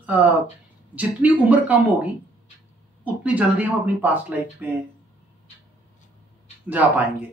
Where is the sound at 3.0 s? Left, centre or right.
Centre.